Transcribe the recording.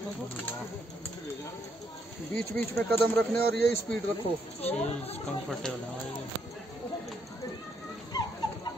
बीच बीच में कदम रखने और ये स्पीड रखो। शूज कंफर्टेबल है भाई।